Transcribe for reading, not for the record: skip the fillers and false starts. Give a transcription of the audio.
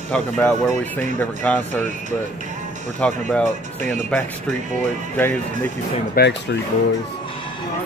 Talking about where we've seen different concerts, but we're talking about seeing the Backstreet Boys. James and Nikki seeing the Backstreet Boys.